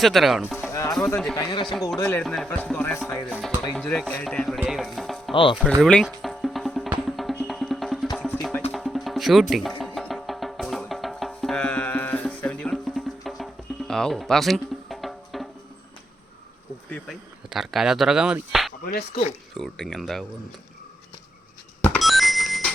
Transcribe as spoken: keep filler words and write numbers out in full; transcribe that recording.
എത്ര കാണും? അറുപത്തഞ്ച്. കഴിഞ്ഞ പ്രാവശ്യം കൂടുതലായിരുന്നു, ഇപ്രാവശ്യം കുറേ സാധ്യതയുണ്ട്. കുറേ ഇഞ്ചുറി ഒക്കെ ആയിട്ട് ഞാൻ റെഡിയായി വരുന്നു. ഓ, dribbling? Sixty five. Shooting? Seventy one. ഓ, passing? Fifty five. തൽക്കാലം തുറക്കാൻ മതി. അപ്പോൾ let's go. Shooting എന്താവും?